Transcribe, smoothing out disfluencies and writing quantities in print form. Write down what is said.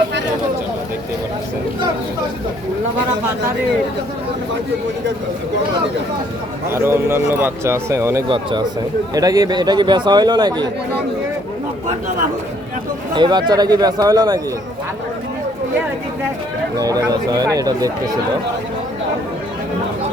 এই বাচ্চাটা দেখতেই পাচ্ছেন। আরো অন্যান্য বাচ্চা আছে, অনেক বাচ্চা আছে। এটা কি বেচা হইলো নাকি? এই বাচ্চাটা কি বেচা হইলো নাকি? না, এটা বেচা হয়নি, এটা দেখতেছিল।